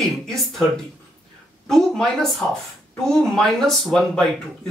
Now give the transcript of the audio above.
Is 30. 2 minus half, 2 minus 1 by 2.